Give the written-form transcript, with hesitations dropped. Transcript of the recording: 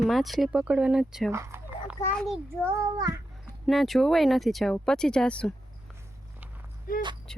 માછલી પકડવા નથી જવું. ખાલી જોવા. ના, જોવાય નથી જવું, પછી જાશું.